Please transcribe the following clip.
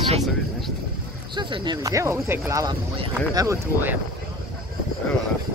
Šta se vidi, ništa? Što se ne vidi? Evo ovdje je glava moja. Evo tvoja. Evo.